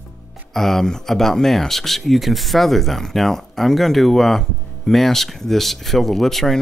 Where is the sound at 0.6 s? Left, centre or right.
Centre.